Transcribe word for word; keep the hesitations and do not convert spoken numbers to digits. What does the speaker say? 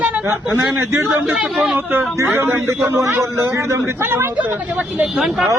नाही नाही दीड दमडीचं कोण होतं? दीड दमडीचं कोण होतं? दीड दमडीचं कोण होतं? मला माहिती होतं का ते वकील आहेत.